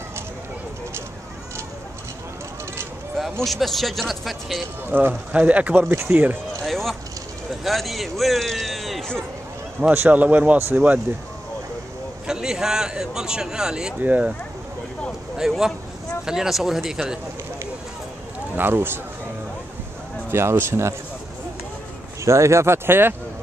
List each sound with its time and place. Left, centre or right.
3.4 s a man's voice: centre
4.8 s speech: right
5.3 s speech: right
5.8 s speech: right
6.6 s a sound: centre
7.6 s a man's voice: centre
9.8 s speech: right
12.3 s speech: centre
14.0 s speech: right
15.3 s speech: centre
18.6 s speech: right
20.2 s speech: right
22.2 s speech: right